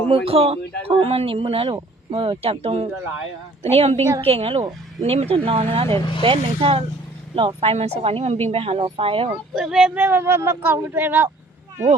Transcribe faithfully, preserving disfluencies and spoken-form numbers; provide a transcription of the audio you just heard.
มือคอคอมันหนีบมือนะลูกมือจับตรง ตัวนี้มันบินเก่งนะลูกนี่มันจะนอนนะเดี๋ยวแป๊บนึงถ้าหลอดไฟมันสว่างนี่มันบินไปหาหลอดไฟแล้ว แม่แม่มันมากองตัวเองแล้ว โอ้